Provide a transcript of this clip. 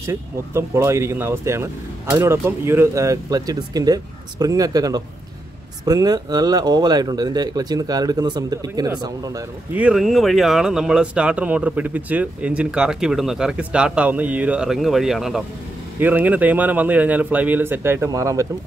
മൊത്തം കുളമായിരിക്കുന്ന അവസ്ഥയാണ്. അതിനോടൊപ്പം ഈ ഒരു ക്ലച്ച് ഡിസ്കിന്റെ സ്പ്രിങ് ഒക്കെ കണ്ടോ, സ്പ്രിങ് നല്ല ഓവലായിട്ടുണ്ട്. ഇതിന്റെ ക്ലച്ചിൽ നിന്ന് കാലെടുക്കുന്ന സമയത്ത് ടിക്കിനൊരു സൗണ്ട് ഉണ്ടായിരുന്നു. ഈ റിങ് വഴിയാണ് നമ്മൾ സ്റ്റാർട്ടർ മോട്ടോർ പിടിപ്പിച്ച് എഞ്ചിൻ കറക്കി വിടുന്നത്. കറക്കി സ്റ്റാർട്ടാവുന്ന ഈ ഒരു റിങ് വഴിയാണ് കേട്ടോ. ഈ റിങ്ങിന് തേയ്മാനം വന്നു കഴിഞ്ഞാൽ ഫ്ലൈ വീൽ സെറ്റായിട്ട് മാറാൻ പറ്റും.